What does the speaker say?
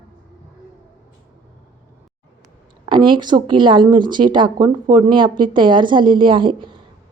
आणि एक सुकी लाल मिरची टाकून फोडणी आपली तयार झालेली आहे.